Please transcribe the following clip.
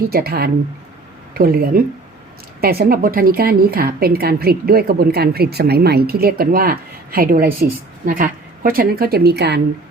ที่จะทาน ถั่วเหลือง แต่สำหรับโบทานิก้านี้ค่ะ เป็นการผลิตด้วยกระบวนการผลิตสมัยใหม่ที่เรียกกันว่าไฮโดรไลซิสนะคะ เพราะฉะนั้นเขาจะมีการ